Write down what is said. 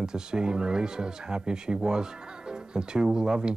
And to see Marisa as happy as she was, and two loving